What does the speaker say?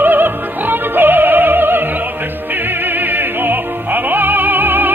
Traditor! Mio destino, amore.